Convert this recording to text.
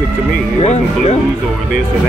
To me, it wasn't blues or this or that.